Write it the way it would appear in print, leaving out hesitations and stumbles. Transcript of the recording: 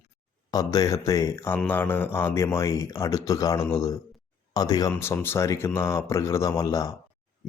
അദ്ദേഹത്തെ അന്നാണ് ആദ്യമായി അടുത്തു കാണുന്നത്. അധികം സംസാരിക്കുന്ന പ്രകൃതമല്ല.